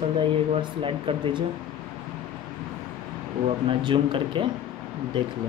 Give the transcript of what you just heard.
जाइए, एक बार स्लाइड कर दीजिए, वो अपना जूम करके देख लें।